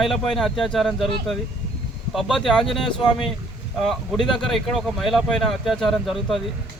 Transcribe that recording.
మహిళ పైన అత్యాచారం జరుగుతుంది. పబ్బతి ఆంజనేయ స్వామి గుడి దగ్గర ఇక్కడ ఒక మహిళ పైన అత్యాచారం జరుగుతుంది.